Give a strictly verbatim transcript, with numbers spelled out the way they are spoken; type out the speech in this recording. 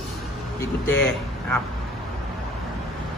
ปิดกุญแจนะครับ